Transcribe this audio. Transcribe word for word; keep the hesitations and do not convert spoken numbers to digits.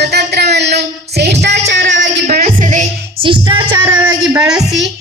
ಸ್ವಾತಂತ್ರ್ಯವನ್ನು ಶ್ರೇಷ್ಠಾಚಾರವಾಗಿ ಬಳಸದೆ ಶಿಷ್ಟಾಚಾರವಾಗಿ ಬಳಸಿ.